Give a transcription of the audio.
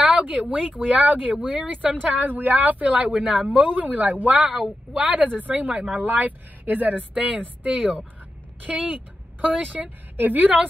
All get weak. We all get weary. Sometimes we all feel like we're not moving. We're like, why does it seem like my life is at a standstill? Keep pushing. If you don't